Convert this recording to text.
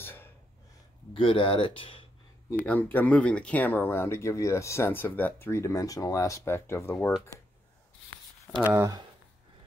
Good at it. I'm moving the camera around to give you a sense of that three-dimensional aspect of the work.